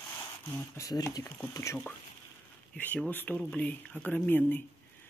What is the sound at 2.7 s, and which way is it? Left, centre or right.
Speech, left.